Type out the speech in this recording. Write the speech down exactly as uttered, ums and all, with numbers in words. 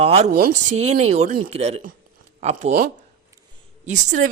பார்வோன் சேனையோடு நிற்கிறாரு. அப்போ இஸ்ரவேல்.